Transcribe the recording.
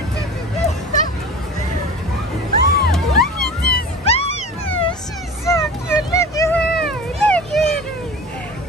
Look at this baby! She's so cute. Look at her. Look at her.